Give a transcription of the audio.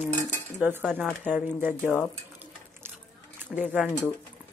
Those who are not having the job, they can't do.